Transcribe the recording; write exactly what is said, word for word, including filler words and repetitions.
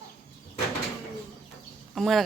เอาเมื่อ